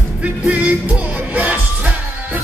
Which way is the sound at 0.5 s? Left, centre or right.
Right.